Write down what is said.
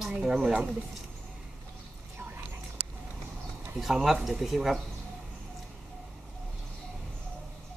ครับ หมดแล้ว อีกคำครับ เดี๋ยวปิดคลิปครับ